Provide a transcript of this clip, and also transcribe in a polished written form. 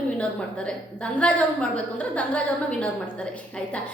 Winner ಮಾಡ್ತಾರೆ. ಧನರಾಜ್ ಅವ್ರನ್ನ ಮಾಡಬೇಕು ಅಂದರೆ ಧನರಾಜ್ ಅವ್ರನ್ನ ವಿನ್ನರ್ ಮಾಡ್ತಾರೆ, ಆಯಿತಾ?